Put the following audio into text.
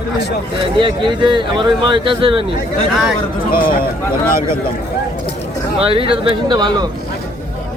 নিয়ে কি যে আমার ওই মা কাছে দেবে নি? মায়ের মেশিনটা ভালো।